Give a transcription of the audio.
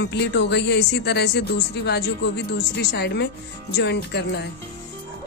Complete हो गई है। इसी तरह से दूसरी बाजू को भी दूसरी साइड में जॉइंट करना है।